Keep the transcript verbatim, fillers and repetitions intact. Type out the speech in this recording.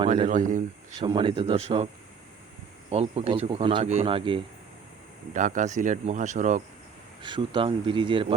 রহিম। সম্মানিত দর্শক, অল্প কিছুক্ষণ আগে আগে ঢাকা সিলেট মহাসড়ক সুতাং ব্রিজের।